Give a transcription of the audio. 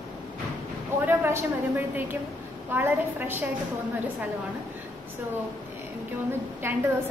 ഓരോ പ്രാവശ്യം വരുമ്പോഴത്തേക്കും വളരെ ഫ്രഷ് ആയിട്ട് തോന്നുന്ന ഒരു സ്ഥലമാണ്. സോ എനിക്ക് തോന്നുന്നു 2 ദിവസം.